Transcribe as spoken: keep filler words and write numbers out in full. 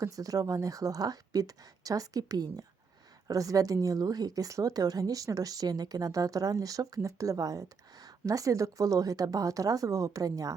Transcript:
концентрованих лугах під час кипіння. Розведені луги, кислоти, органічні розчинники на натуральний шовк не впливають. Внаслідок вологи та багаторазового прання.